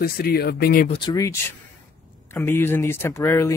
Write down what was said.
Simplicity of being able to reach. I'm be using these temporarily.